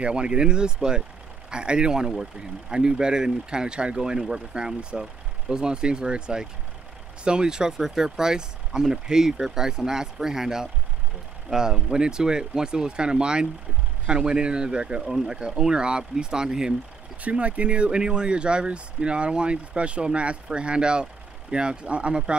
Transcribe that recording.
I want to get into this, but I didn't want to work for him. I knew better than kind of try to go in and work with family. So it was one of those things where it's like, sell me the truck for a fair price. I'm going to pay you fair price. I'm not asking for a handout. Went into it. Once it was kind of mine, kind of went in as like a owner op, leased onto him. Treat me like any one of your drivers. You know, I don't want anything special. I'm not asking for a handout. You know, 'cause I'm a proud